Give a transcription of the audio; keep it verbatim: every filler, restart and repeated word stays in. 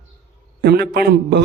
એમને પણ બહુ.